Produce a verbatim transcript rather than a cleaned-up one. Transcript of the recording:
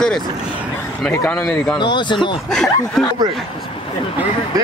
Eres? Mexicano, americano. No, ese no.